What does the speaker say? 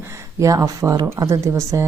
യാ അഫാറു. അത് ദിവസേന.